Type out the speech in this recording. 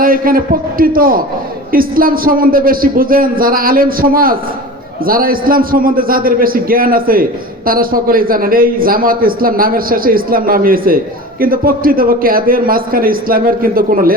এখানে প্রকৃত ইসলাম সম্বন্ধে বেশি বুঝেন, যারা আলেম সমাজ, যারা ইসলাম সম্বন্ধে যাদের বেশি জ্ঞান আছে, তারা সকলেই জানেন এই জামাত ইসলাম নামের শেষে ইসলাম নামিয়েছে, কিন্তু প্রকৃতপক্ষে এদের মাঝখানে ইসলামের কিন্তু কোনো।